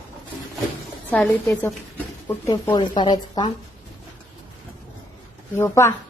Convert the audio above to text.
चालू आहे त्याचं पुठ्ठे फोल्ड करायचं काम. ह्यो पा.